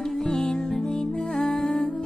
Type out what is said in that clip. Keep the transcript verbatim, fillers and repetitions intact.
เลยนะ